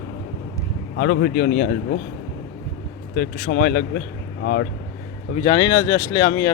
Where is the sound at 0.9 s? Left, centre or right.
Left.